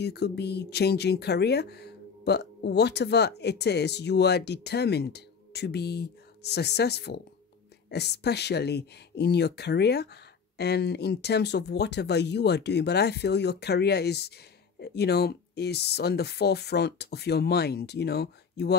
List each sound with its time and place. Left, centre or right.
0.0 s speech: left